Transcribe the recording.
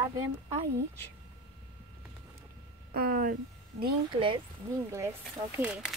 Avem aici Dingles, ok.